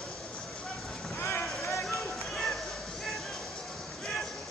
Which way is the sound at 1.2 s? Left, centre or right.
Left.